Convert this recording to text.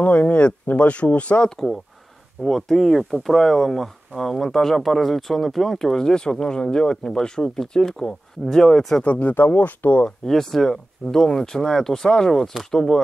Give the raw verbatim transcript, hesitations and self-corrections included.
Оно имеет небольшую усадку. Вот, и по правилам монтажа пароизоляционной пленки вот здесь вот нужно делать небольшую петельку. Делается это для того, что если дом начинает усаживаться, чтобы